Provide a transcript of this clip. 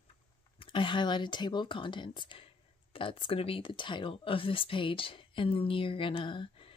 I highlighted table of contents. That's going to be the title of this page, and then you're gonna